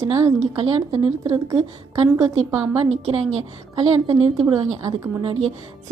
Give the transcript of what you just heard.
இங்கே கல்யாணத்தை நிறுத்துறதுக்கு கண்கொத்தி பாம்பாக நிற்கிறாங்க. கல்யாணத்தை நிறுத்தி விடுவாங்க. அதுக்கு முன்னாடியே.